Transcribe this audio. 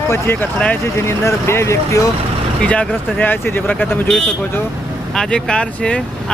પછી એક અથડાય છે, જેની અંદર બે વ્યક્તિઓ ઈજાગ્રસ્ત થયા છે. જે પ્રકાર તમે જોઈ શકો છો, આ જે કાર છે.